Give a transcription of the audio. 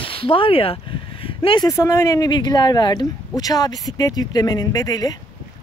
Var ya. Neyse, sana önemli bilgiler verdim. Uçağa bisiklet yüklemenin bedeli.